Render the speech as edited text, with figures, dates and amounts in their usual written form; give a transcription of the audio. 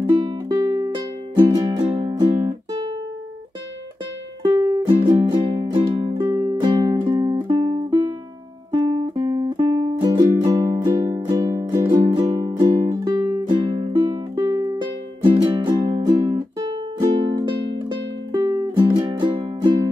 (no speech)